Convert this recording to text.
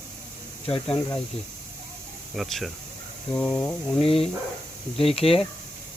চৈতন রায়কে। আচ্ছা। তো উনি দেখে।